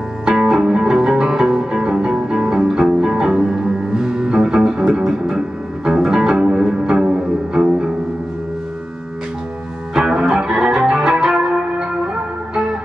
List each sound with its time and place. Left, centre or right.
0.2 s music: centre
9.9 s music: centre